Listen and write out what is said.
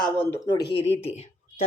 ಒಂದು ನೋಡಿ ಈ ರೀತಿ.